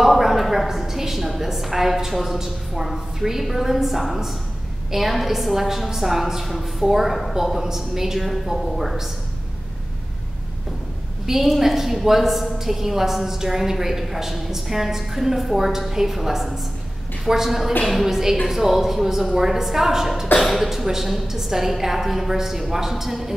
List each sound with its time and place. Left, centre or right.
0.0 s a sound: centre
0.8 s a woman's voice: centre
1.2 s a woman's voice: centre
8.5 s a woman's voice: right
11.2 s a woman's voice: centre
20.3 s speech: centre
20.8 s a woman's voice: centre